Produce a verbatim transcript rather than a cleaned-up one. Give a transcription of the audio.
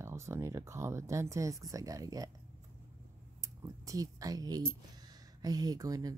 I also need to call the dentist 'cause I gotta get my teeth. I hate, I hate going to